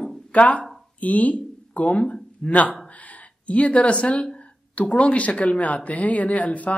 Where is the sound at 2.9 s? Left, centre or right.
Left.